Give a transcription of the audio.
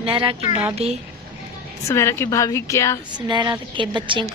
सुमेरा की भाभी। सुमेरा की भाभी क्या? सुमेरा के बच्चे।